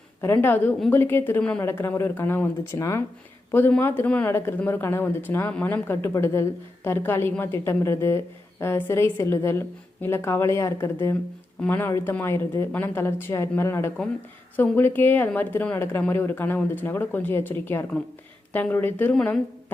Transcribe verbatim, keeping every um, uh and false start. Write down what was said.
ரெண்டாவது, உங்களுக்கே திருமணம் நடக்கிற மாதிரி ஒரு கனவு வந்துச்சுன்னா, பொதுவாக திருமணம் நடக்கிறது மாதிரி ஒரு கனவு வந்துச்சுன்னா மனம் கட்டுப்படுதல், தற்காலிகமாக திட்டமிடுறது, சிறை செல்லுதல், இல்லை கவலையாக இருக்கிறது, மன அழுத்தமாயிடுறது, மனம் தளர்ச்சியாகிற மாதிரி நடக்கும். ஸோ உங்களுக்கே அது மாதிரி திருமணம் நடக்கிற மாதிரி ஒரு கனவு வந்துச்சுன்னா கூட கொஞ்சம் எச்சரிக்கையாக இருக்கணும். தங்களுடைய திருமணம்.